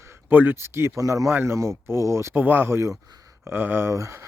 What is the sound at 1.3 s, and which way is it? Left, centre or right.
Speech, right.